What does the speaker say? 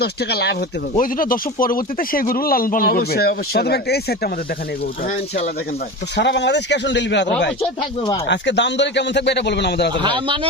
10 টাকা লাভ হতে হবে। ওই জন্য দর্শক পরবর্তীতে সেই গরু লালন পালন করবে। অবশ্যই, অবশ্যই ভাই। তবে একটা এই সেটটা আমাদের দেখান এই গরুটা। হ্যাঁ ইনশাআল্লাহ দেখেন ভাই। তো সারা বাংলাদেশ cash on delivery আতর ভাই। অবশ্যই থাকবে ভাই। আজকে দাম দরে কেমন থাকবে এটা বলবেন আমাদের আতর ভাই। হ্যাঁ মানে।